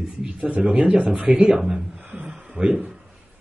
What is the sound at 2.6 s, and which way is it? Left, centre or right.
Speech, right.